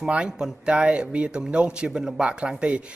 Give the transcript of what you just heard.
មាញប៉ុន្តែវាទំនងជាមិនលំបាកខ្លាំងទេ។